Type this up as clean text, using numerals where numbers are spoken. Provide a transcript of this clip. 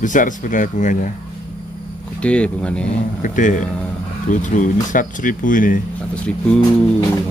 Besar sebenarnya bunganya. Gede bunganya. Gede. Bludru ini 100.000 ini. 100.000.